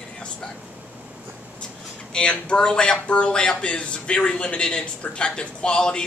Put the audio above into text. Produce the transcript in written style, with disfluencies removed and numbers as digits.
Aspect. And burlap is very limited in its protective quality.